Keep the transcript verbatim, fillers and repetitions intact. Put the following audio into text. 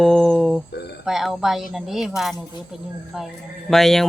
ไปเอาใบนั่นเด้ว่านี่เด้ไปยื่นใบนั่นเด้ ใบยัง